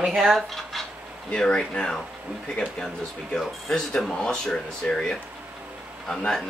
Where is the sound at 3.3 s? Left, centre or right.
Centre.